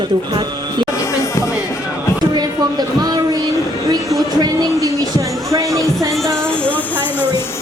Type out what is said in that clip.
จตุพัฒน์ Defense Command. From the Marine Recruit Training Division Training Center, Royal Thai Marine.